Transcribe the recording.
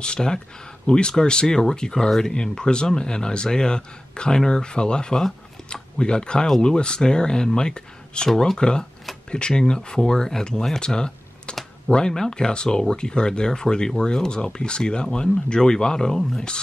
Stack. Luis Garcia, rookie card in Prism, and Isaiah Kiner-Falefa. We got Kyle Lewis there and Mike Soroka pitching for Atlanta. Ryan Mountcastle, rookie card there for the Orioles. I'll PC that one. Joey Votto, nice.